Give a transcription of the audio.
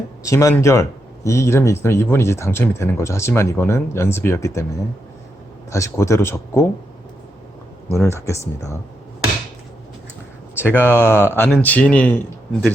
김한결 이 이름이 있으면 이분이 이제 당첨이 되는 거죠. 하지만 이거는 연습이었기 때문에 다시 그대로 접고 문을 닫겠습니다. 제가 아는 지인들이